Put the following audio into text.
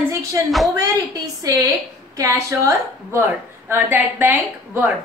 Transaction, nowhere it is said cash or word, that bank word.